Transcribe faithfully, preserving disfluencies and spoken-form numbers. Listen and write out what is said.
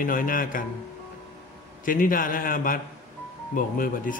น้อยหน้ากัน เจนนิดาและอาบัส โบกมือปฏิเส